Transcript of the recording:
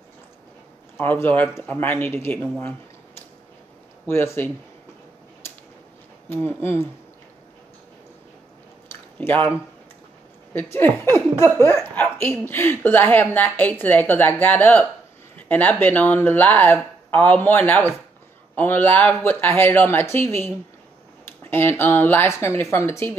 Although I might need to get me one. We'll see. Y'all, it's good. I'm eating because I have not ate today because I got up and I've been on the live all morning. I was on the live with, I had it on my TV and live streaming it from the TV.